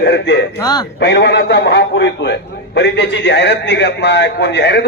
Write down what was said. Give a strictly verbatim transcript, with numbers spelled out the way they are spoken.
घडते. पैलवानाचा महापूर येतोय, तरी त्याची जाहिरात निघत नाही. कोण जाहिरात?